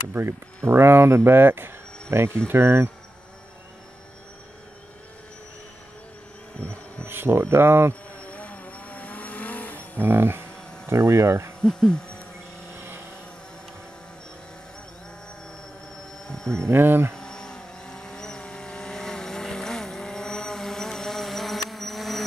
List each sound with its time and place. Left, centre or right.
0.7 s speech: right
2.0 s speech: right
6.6 s insect: left
7.1 s speech: right
8.2 s vehicle: left
9.9 s speech: right
10.9 s speech: right
11.6 s a sound: centre
16.3 s a sound: centre
16.6 s speech: right
17.1 s vehicle: centre